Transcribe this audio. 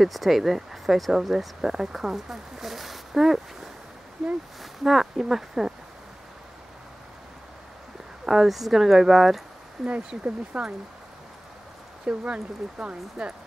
To take the photo of this, but I can't. Fine, I got it. No. No. That in my foot. Oh, this is going to go bad. No, she's going to be fine. She'll run, she'll be fine. Look.